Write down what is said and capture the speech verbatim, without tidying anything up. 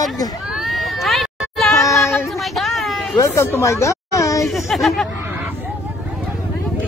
Hi, vlog! Hi. Welcome to my guys! Welcome to my guys.